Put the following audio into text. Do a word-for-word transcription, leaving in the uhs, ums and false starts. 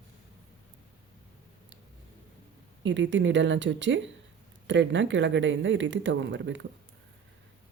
ಈ ರೀತಿ ನೀಡಲ್ನ ಚುಚ್ಚಿ ಥ್ರೆಡ್ನ ಕೆಳಗಡೆಯಿಂದ ಈ ರೀತಿ ತೊಗೊಂಬರ್ಬೇಕು.